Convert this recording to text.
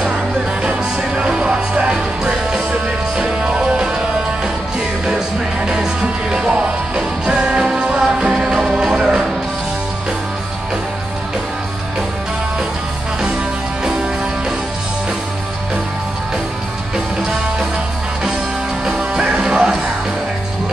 Time lifting cinder blocks, stacking bricks and mixing mortar. Give this man his crooked walk, kept his life in order. Here's what happened.